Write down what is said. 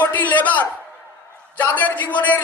কোটি লেবার যাদের জীবনের।